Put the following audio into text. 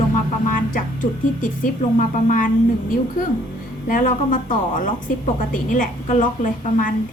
ลงมาประมาณจากจุดที่ติดซิปลงมาประมาณ 1 นิ้วครึ่ง แล้วเราก็มาต่อล็อกซิปปกตินี่แหละ ก็ล็อกเลยประมาณ